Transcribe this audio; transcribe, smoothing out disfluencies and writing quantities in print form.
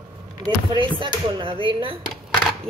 De fresa con avena.